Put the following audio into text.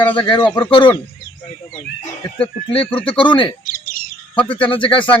गैरवापर करून इथं कुठलीही कृती करू नये. फक्त त्यांना जे काय सांग.